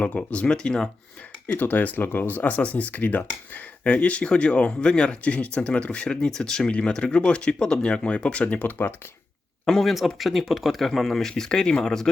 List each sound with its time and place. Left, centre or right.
0.3 s speech: left
1.5 s speech: left
8.5 s speech: left
9.6 s speech: centre